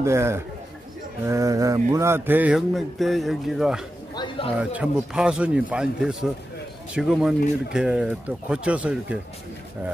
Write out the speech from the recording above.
네, 문화대혁명 때 여기가 전부 파손이 많이 돼서 지금은 이렇게 또 고쳐서 이렇게.